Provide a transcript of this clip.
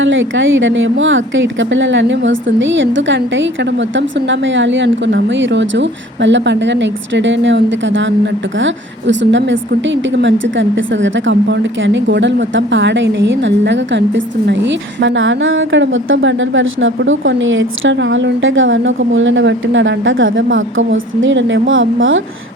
లేక ఈడనేమో అక్క ఇటుక పిల్లలన్నీ మోస్తుంది. ఎందుకంటే ఇక్కడ మొత్తం సున్నం వేయాలి అనుకున్నాము ఈరోజు, మళ్ళీ పండుగ నెక్స్ట్ డేనే ఉంది కదా అన్నట్టుగా సున్నం వేసుకుంటే ఇంటికి మంచిగా కనిపిస్తుంది కదా కాంపౌండ్కి అని. గోడలు మొత్తం పాడైనాయి, నల్లగా కనిపిస్తున్నాయి. మా నాన్న అక్కడ మొత్తం బండలు పరిచినప్పుడు కొన్ని ఎక్స్ట్రా రాళ్ళు ఉంటే అవన్నీ ఒక మూలన పెట్టినాడంట, గవే మా అక్క మోస్తుంది. ఈడనేమో అమ్మ.